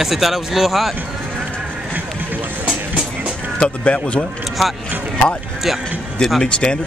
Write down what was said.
They thought I was a little hot. Thought the bat was what? Hot. Hot? Yeah. Didn't meet standards?